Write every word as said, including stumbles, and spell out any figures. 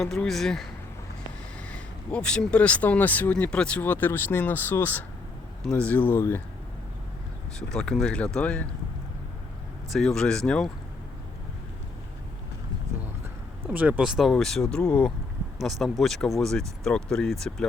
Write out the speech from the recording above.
Друзі. В общем, перестав на сьогодні працювати ручний насос на зілові. Все так він виглядає. Це я вже зняв. Так. Там вже я поставив всього другого. У нас там бочка возить, трактор її цепляє.